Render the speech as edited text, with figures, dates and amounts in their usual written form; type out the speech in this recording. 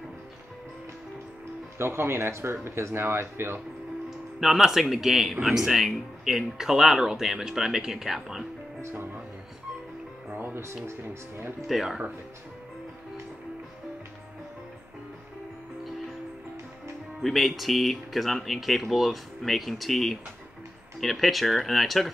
Don't call me an expert because now I feel... No, I'm not saying the game. I'm saying in collateral damage, but I'm making a cat pun. What's going on here? Are all those things getting scanned? They are. Perfect. We made tea because I'm incapable of making tea in a pitcher, and I took it